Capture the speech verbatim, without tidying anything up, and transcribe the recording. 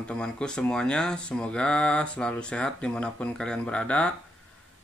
Teman-temanku semuanya, semoga selalu sehat dimanapun kalian berada.